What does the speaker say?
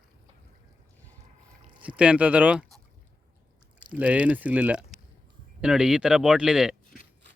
ಸಿಗ್ತಾ ಎಂತಾದರೂ? ಇಲ್ಲ, ಏನು ಸಿಗಲಿಲ್ಲ. ನೋಡಿ, ಈ ಥರ ಬಾಟ್ಲಿದೆ.